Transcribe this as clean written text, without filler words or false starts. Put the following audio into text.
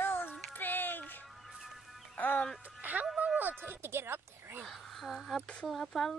That was big. How long will it take to get up there? Probably.